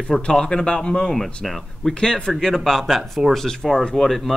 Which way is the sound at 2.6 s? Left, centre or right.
Centre.